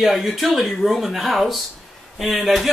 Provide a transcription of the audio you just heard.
Utility room in the house, and I just